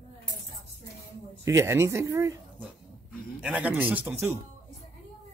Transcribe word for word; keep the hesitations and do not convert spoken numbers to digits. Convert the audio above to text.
You get anything free? Look. Mm-hmm. And I got the system too.